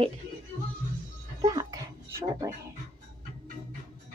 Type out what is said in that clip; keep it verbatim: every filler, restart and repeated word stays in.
Back shortly.